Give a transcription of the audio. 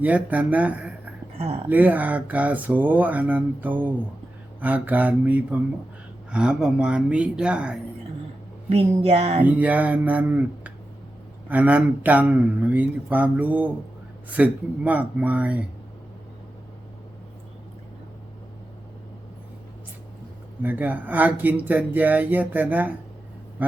ยตนะ ค่ะ หรืออากาโสอนันโต อากาศมีหาประมาณมิได้ วิญญาณ วิญญาณังอนันตังมีความรู้สึกมากมาย แล้วก็อากินจัญญายตนะ